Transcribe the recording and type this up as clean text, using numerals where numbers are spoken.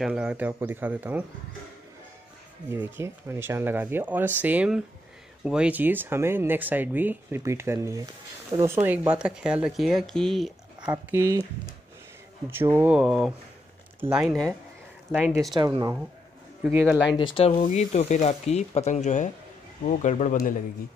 निशान लगाते आपको दिखा देता हूँ। ये देखिए, मैं निशान लगा दिया और सेम वही चीज़ हमें नेक्स्ट साइड भी रिपीट करनी है। तो दोस्तों एक बात का ख्याल रखिएगा कि आपकी जो लाइन है, लाइन डिस्टर्ब ना हो, क्योंकि अगर लाइन डिस्टर्ब होगी तो फिर आपकी पतंग जो है वो गड़बड़ बनने लगेगी।